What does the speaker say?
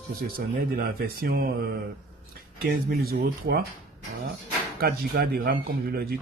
Processeur de la version 15003. Voilà. 4 Go de RAM comme je l'ai dit.